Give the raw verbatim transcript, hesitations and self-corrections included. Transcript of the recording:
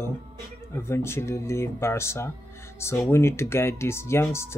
Eventually leave Barca. So we need to guide these youngsters.